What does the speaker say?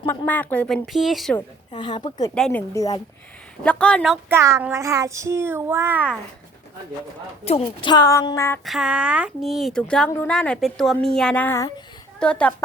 มาก ๆ เลยเป็นพี่สุดนะคะเพิ่งเกิดได้1 เดือน แล้วก็น้องกลางนะคะ ชื่อว่า ถุงทองนะคะ นี่ถุงทองดูหน้าหน่อยเป็นตัวเมียนะคะ ตัวต่อไป